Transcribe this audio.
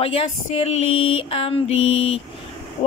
Wayassir li amri.